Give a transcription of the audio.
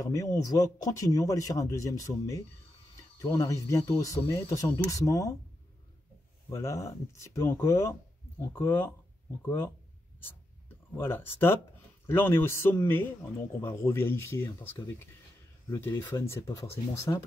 On voit, continue, on va aller sur un deuxième sommet. Tu vois, on arrive bientôt au sommet. Attention, doucement. Voilà, un petit peu encore, encore, encore. Voilà, stop. Là, on est au sommet. Donc, on va revérifier, hein, parce qu'avec le téléphone, c'est pas forcément simple.